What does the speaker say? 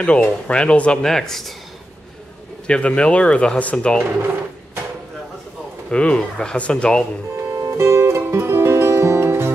Randall's up next. Do you have the Miller or the Hudson Dalton? The Hudson Dalton. Ooh, the Hudson Dalton.